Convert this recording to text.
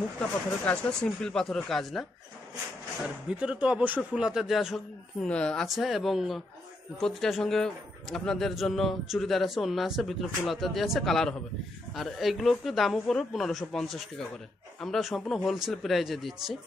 মুক্তা পাথরের কাজ করা, সিম্পল পাথরের কাজ না। আর ভিতরে তো অবশ্যই ফুল হাতে দেওয়া আছে এবং প্রতিটার সঙ্গে আপনাদের জন্য চুড়িদার আছে, ওড়না আছে, ভিতরে ফুল হাতা দেওয়া আছে, কালার হবে। আর এইগুলোকে দামও পড়বে 1550 টাকা করে। আমরা সম্পূর্ণ হোলসেল প্রাইজে দিচ্ছি।